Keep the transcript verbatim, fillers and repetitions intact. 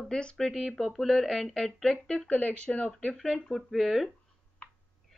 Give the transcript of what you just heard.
This pretty popular and attractive collection of different footwear.